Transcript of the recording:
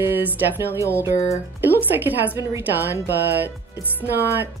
Is definitely older. It looks like it has been redone, but it's not.